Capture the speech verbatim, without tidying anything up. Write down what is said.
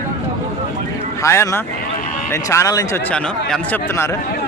Hi అన్న, నేను channel నుంచి వచ్చాను. ఎంత చెప్తున్నారు?